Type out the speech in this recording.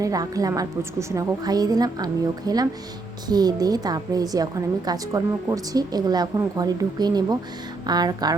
রাখলাম আর পুচকুসোনাকেও খাইয়ে দিলাম, আমিও খেলাম। খেয়ে দিয়ে তারপরে এই যে এখন আমি কাজকর্ম করছি, এগুলো এখন ঘরে ঢুকিয়ে নেব। আর কারণ।